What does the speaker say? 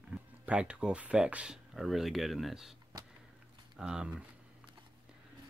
Practical effects are really good in this.